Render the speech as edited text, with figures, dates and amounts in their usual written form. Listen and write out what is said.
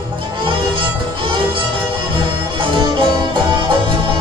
(no speech)